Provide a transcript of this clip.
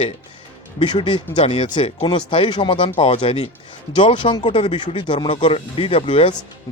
বিষয়টি জানিয়েছে, কোনো স্থায়ী সমাধান পাওয়া যায়নি। জল সংকটের বিষয়টি ধর্মনগর ডিডব্লিউএস।